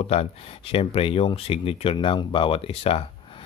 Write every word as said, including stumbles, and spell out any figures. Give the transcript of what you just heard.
Siyempre yung signature ng bawat isa.